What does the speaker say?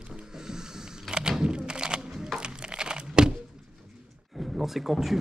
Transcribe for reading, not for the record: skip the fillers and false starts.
Non, c'est quand tu